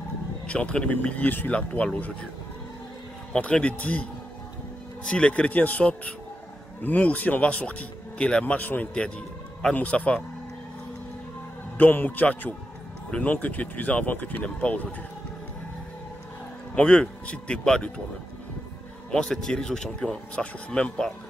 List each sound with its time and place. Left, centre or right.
0.5 s speech: centre
3.3 s speech: centre
5.0 s speech: centre
11.8 s speech: left
16.7 s speech: centre
19.1 s speech: centre